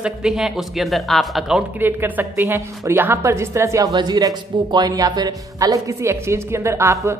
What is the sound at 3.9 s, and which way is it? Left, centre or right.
Speech, right.